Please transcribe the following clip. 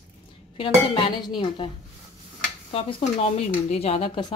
फिर हमसे मैनेज नहीं होता है। तो आप इसको नॉर्मल गूंदिए, ज़्यादा कसा।